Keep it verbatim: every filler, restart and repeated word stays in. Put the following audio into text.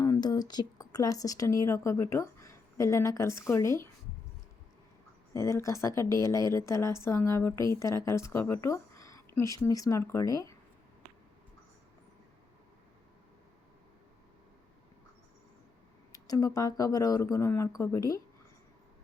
ಒಂದು ಚಿಕ್ಕ ಗ್ಲಾಸಷ್ಟು ನೀರು ಹಾಕೋಬಿಟ್ಟು ಬೆಲ್ಲನ ಕರಸ್ಕೊಳ್ಳಿ. ಇದ್ರಲ್ಲಿ ಕಸ ಕಡ್ಡಿ ಎಲ್ಲ ಇರುತ್ತಲ್ಲ, ಸೊ ಹಂಗಾಗ್ಬಿಟ್ಟು ಈ ಥರ ಕರಸ್ಕೊಬಿಟ್ಟು ಮಿಕ್ಸ್ ಮಿಕ್ಸ್ ಮಾಡ್ಕೊಳ್ಳಿ. ತುಂಬ ಪಾಕ ಬರೋವರೆಗೂ ಮಾಡ್ಕೊಬಿಡಿ.